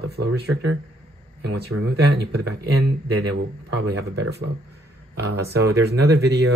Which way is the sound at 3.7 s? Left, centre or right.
Right.